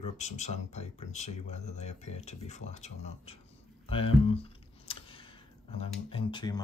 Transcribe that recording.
Rub some sandpaper and see whether they appear to be flat or not. And then into